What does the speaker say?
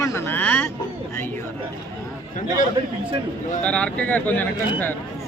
అయ్యో. Sir, RK గారు కొంచెం వెనకండి సార్.